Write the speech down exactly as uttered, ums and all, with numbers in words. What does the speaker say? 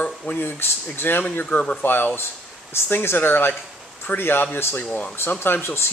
When you ex- examine your Gerber files, it's things that are like pretty obviously wrong. Sometimes you'll see